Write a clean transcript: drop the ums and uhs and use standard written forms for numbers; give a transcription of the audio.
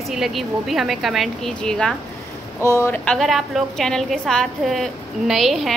कैसी लगी वो भी हमें कमेंट कीजिएगा। और अगर आप लोग चैनल के साथ नए हैं।